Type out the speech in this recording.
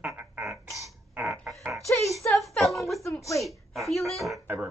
Chase a felon with some, wait, feeling?